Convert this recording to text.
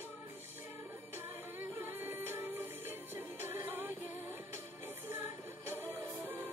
Oh yeah, it's not.